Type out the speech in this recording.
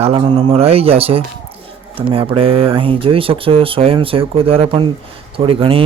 ડાલાનો number આવી જશે. તમે આપણે અહીં જોઈ શકશો, સ્વયંસેવકો દ્વારા પણ થોડી ઘણી.